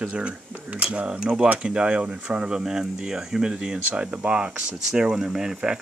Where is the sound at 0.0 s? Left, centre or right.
Centre.